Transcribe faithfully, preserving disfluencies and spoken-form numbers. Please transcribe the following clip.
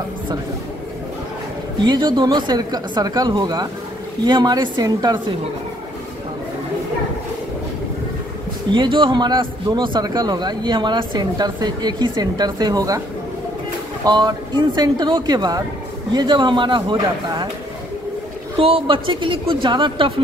Circle, ये जो दोनों सर्कल होगा ये हमारे सेंटर से होगा। ये जो हमारा दोनों सर्कल होगा ये हमारा सेंटर से, एक ही सेंटर से होगा। और इन सेंटरों के बाद ये जब हमारा हो जाता है तो बच्चे के लिए कुछ ज़्यादा टफ।